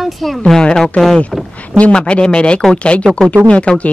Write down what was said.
Rồi, ok. Nhưng mà phải để mẹ để cô kể cho cô chú nghe câu chuyện.